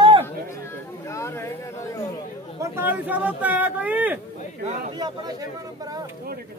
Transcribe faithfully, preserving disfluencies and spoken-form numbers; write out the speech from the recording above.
पैंतालीस सौ तो है कोई।